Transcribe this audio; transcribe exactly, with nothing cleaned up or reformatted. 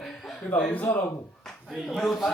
그나 의사라고. 이유 없이.